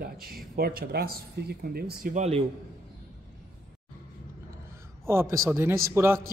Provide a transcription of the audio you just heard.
Forte abraço, fique com Deus e valeu. Ó, pessoal, dei nesse buraco aqui.